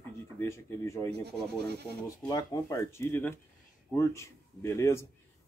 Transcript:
Pedir que deixe aquele joinha colaborando conosco lá, compartilhe, né? Curte, beleza?